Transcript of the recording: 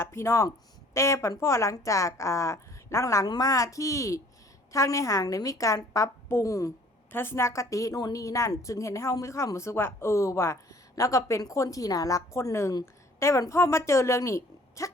พี่น้อง แต่ปันพอหลังจาก หลังๆมาที่ทางในห้างได้มีการปรับปรุงทัศนคตินู่นนี่นั่น จึงเฮ็ดให้เรามีความรู้สึกว่าเออว่ะ ลาวก็เป็นคนที่น่ารักคนหนึ่ง แต่บัดพอมาเจอเรื่องนี้ จัก